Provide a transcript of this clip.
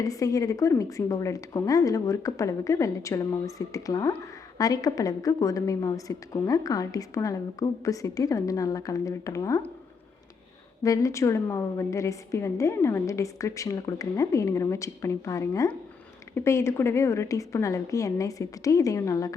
இது செய்கிறதுக்கு ஒரு மிக்சிங் பவுல் எடுத்துக்கோங்க. அதில் 1 கப் அளவுக்கு வெள்ளைச்சோள மாவு சேர்த்துக்கலாம். அரை கப் அளவுக்கு கோதுமை மாவு சேர்த்துக்கோங்க. 1/4 டீஸ்பூன் அளவுக்கு உப்பு சேர்த்து இதை வந்து நல்லா கலந்து விட்டுறலாம். வெள்ளைச்சோள மாவு வந்து ரெசிபி வந்து நான் வந்து டிஸ்கிரிப்ஷனில் கொடுக்குறேங்க, வேணுங்கிறவங்க செக் பண்ணி பாருங்கள். இப்போ இது கூடவே 1 டீஸ்பூன் அளவுக்கு எண்ணெய் சேர்த்துட்டு இதையும் நல்லா